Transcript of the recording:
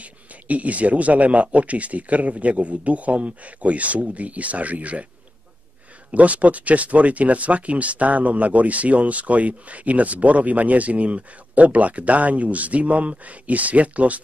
I iz Jeruzalema očisti krv njegovu duhom koji sudi i sažiže. Gospod će stvoriti nad svakim stanom na gori Sionskoj i nad zborovima njezinim oblak danju s dimom i svjetlost.